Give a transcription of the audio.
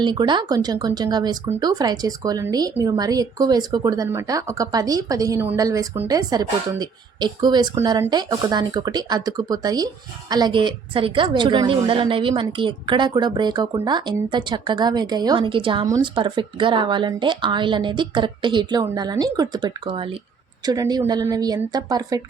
కూడా కొంచెం కొంచెంగా వేసుకుంటూ ఫ్రై చేసుకోవాలండి. మీరు మరీ ఎక్కువ వేసుకోకూడదు అనమాట. ఒక 10-15 ఉండలు వేసుకుంటే సరిపోతుంది. ఎక్కువ వేసుకున్నారంటే ఒకదానికొకటి అతుక్కుపోతాయి. అలాగే సరిగ్గా చూడండి, ఉండలు అనేవి మనకి ఎక్కడా కూడా బ్రేక్ అవ్వకుండా ఎంత చక్కగా వేగాయో. మనకి జామున్స్ పర్ఫెక్ట్గా రావాలంటే ఆయిల్ అనేది కరెక్ట్ హీట్లో ఉండాలని గుర్తుపెట్టుకోవాలి. చూడండి, ఉండలు అనేవి ఎంత పర్ఫెక్ట్.